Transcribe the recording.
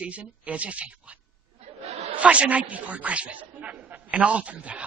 Season is a safe one. 'Twas the night before Christmas, and all through the house.